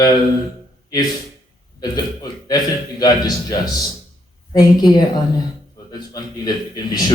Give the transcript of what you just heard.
Well, definitely God is just. Thank you, Your Honor. So that's one thing that you can be sure.